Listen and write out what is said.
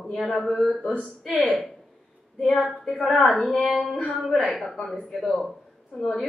ニアラブとして出会ってから2年半ぐらい経ったんですけど、その